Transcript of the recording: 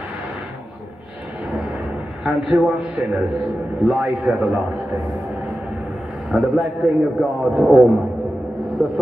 And to us sinners, life everlasting. And the blessing of God Almighty, the